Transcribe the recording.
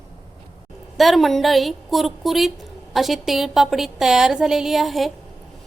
तर मंडळी, कुरकुरीत अशी तीळ पापडी तयार झालेली आहे.